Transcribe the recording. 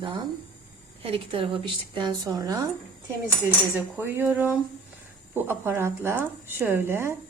Her iki tarafa piştikten sonra temiz bir beze koyuyorum. Bu aparatla şöyle.